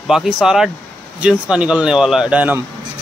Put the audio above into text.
बाकी सारा जींस का निकलने वाला है, डेनिम।